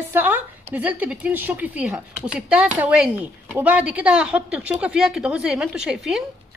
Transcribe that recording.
الساقعه نزلت بالتين الشوكي فيها وسبتها ثواني، وبعد كده هحط الشوكة فيها كده اهو زي ما أنتم شايفين.